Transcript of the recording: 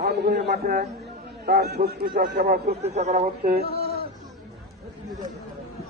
হয়ে মাঠে তার শুশ্রূষা, সেবা শুশ্রূষা করা হচ্ছে।